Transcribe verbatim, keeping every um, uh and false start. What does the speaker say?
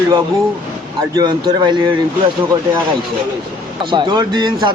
বাবু আর জয়ন্তরে পাইলে রিঙ্কু দাস টাকা খাইছে। শীতর দিন।